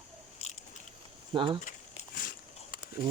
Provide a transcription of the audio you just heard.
Na.